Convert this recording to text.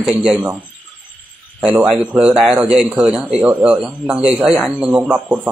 ចេញនិយាយម្ដងហើយលោកឯងវាភ្លើដែររកនិយាយមិនឃើញអីអឺអឺអញ្ចឹងនឹងនិយាយស្អីអញនឹងងង10គុត។